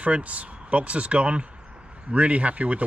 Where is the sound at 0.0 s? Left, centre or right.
Right.